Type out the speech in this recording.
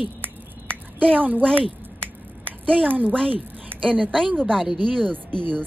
They on the way. They on the way. And the thing about it is